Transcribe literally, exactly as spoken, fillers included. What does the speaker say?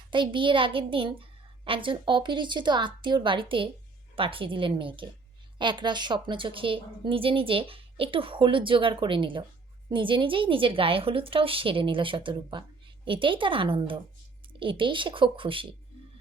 তাই বিয়ের আগের দিন একজন অপরিচিত আত্মীয়র বাড়িতে পাঠিয়ে দিলেন মেয়েকে। একরাশ স্বপ্ন চোখে নিজে নিজে একটু হলুদ জোগাড় করে নিল, নিজে নিজেই নিজের গায়ে হলুদটাও সেরে নিল শতরূপা। এতেই তার আনন্দ, এতেই সে খুব খুশি।